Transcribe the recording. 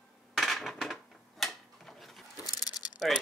Alright,